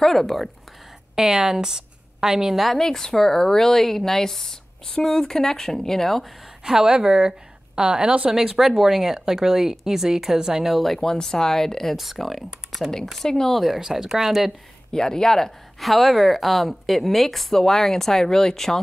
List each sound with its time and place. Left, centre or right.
0.0 s speech: centre
1.1 s a woman's voice: centre
2.6 s speech: centre
6.6 s a woman's voice: centre
8.3 s speech: centre
10.7 s speech: centre
13.2 s speech: centre
13.7 s speech: centre
14.9 s speech: centre